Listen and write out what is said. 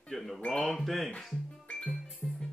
Getting the wrong things.